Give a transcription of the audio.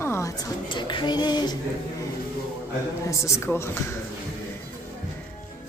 Oh, it's all decorated. This is cool.